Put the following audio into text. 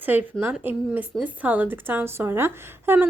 Tarafından emilmesini sağladıktan sonra hemen